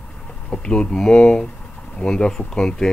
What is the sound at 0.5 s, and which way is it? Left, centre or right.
Speech, centre.